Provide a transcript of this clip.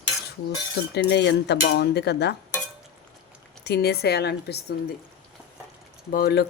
చూస్తుంటేనే ఎంత బాగుంది కదా, తినేసేయాలనిపిస్తుంది. బౌల్లో.